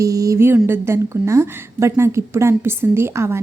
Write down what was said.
ఏవి ఉండొద్దు అనుకున్నా. బట్ నాకు ఇప్పుడు అనిపిస్తుంది అవన్నీ.